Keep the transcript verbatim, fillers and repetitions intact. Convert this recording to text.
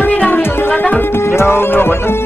गाउनेहरू गर्दा। म्याउ म्याउ भन्छ।